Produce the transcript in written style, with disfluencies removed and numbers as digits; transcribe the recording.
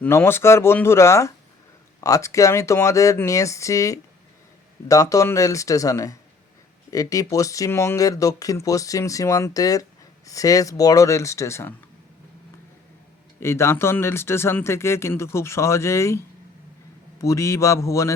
নমস্কার বন্ধুরা, আজকে আমি তোমাদের নিয়ে এসেছি দাঁতন রেল স্টেশনে। এটি পশ্চিমবঙ্গের দক্ষিণ পশ্চিম সীমান্তের শেষ বড় রেল স্টেশন। এই দাঁতন রেল স্টেশন থেকে কিন্তু খুব সহজেই পুরী বা ভুবনেশ্বর।